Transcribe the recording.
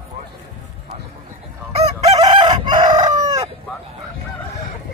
(no speech)